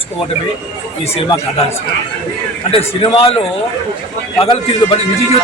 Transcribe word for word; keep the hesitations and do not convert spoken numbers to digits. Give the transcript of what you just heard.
తెలుసుకోవటమే ఈ సినిమా కథాంశం. అంటే సినిమాలో పగలు తిరిగి నిజ జీవితం.